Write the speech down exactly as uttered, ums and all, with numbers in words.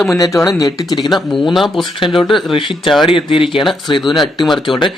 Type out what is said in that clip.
മുന്നേറ്റമാണ് ഞെട്ടിച്ചിരിക്കുന്നത്. മൂന്നാം പൊസിഷനിലോട്ട് ഋഷി ചാടി എത്തിയിരിക്കുകയാണ് ശ്രീതുവിനെ അട്ടിമറിച്ചുകൊണ്ട്.